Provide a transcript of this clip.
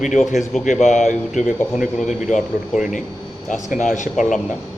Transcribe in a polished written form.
Video ফেসবুকে বা ইউটিউবে কখনোই কোনোদিন ভিডিও আপলোড করিনি, আজকে না এসে পারলাম না।